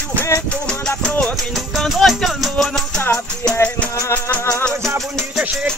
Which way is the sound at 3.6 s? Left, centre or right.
Left.